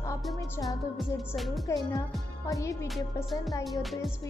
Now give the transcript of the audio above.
आप लोग मेरे चैनल को विजिट ज़रूर करना और ये वीडियो पसंद आई हो तो इस।